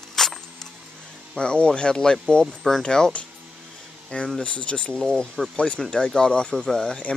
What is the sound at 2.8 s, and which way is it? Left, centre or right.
Speech, centre.